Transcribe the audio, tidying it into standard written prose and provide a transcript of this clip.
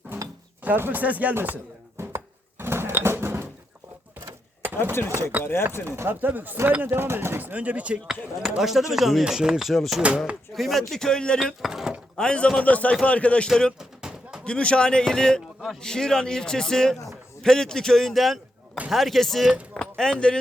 Çarpık ses gelmesin. Hepsini çek var, hepsini. Tabii tabii sırayla devam edeceksin. Önce bir çek. Başladı mı canlı yayın? Büyükşehir çalışıyor ya. Kıymetli köylülerim, aynı zamanda sayfa arkadaşlarım, Gümüşhane ili, Şiran ilçesi, Pelitli köyünden herkesi en derin